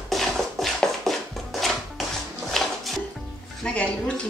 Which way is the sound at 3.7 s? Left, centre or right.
Centre.